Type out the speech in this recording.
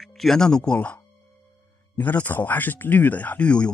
元旦都过了，你看这草还是绿的呀，绿油油。